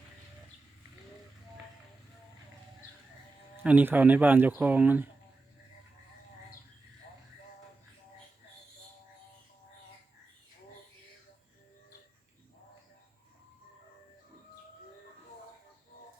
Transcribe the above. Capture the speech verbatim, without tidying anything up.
อันนี้เขาในบ้านเจ้าของอันนี้